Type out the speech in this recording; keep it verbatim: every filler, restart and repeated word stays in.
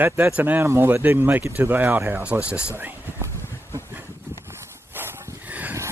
That, that's an animal that didn't make it to the outhouse, let's just say.